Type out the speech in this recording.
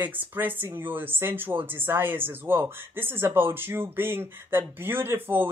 Expressing your sensual desires as well. This is about you being that beautiful.